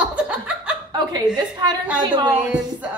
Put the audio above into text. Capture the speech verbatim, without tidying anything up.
Okay, this pattern came Uh, the out. Waves.